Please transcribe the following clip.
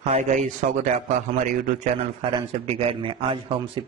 Hi guys, स्वागत है आपका हमारे YouTube channel fire and safety guide में। आज हम